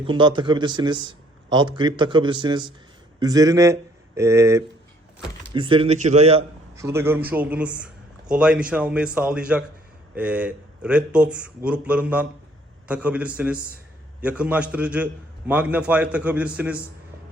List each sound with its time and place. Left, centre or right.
0.0 s speech: centre
6.7 s a man's voice: centre